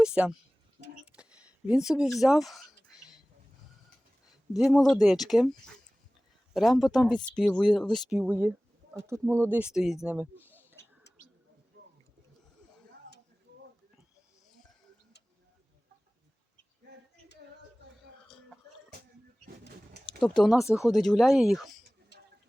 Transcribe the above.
Він собі взяв дві молодички. Рембо там відспівує, виспівує, а тут молодий стоїть з ними. Тобто у нас виходить, гуляє їх.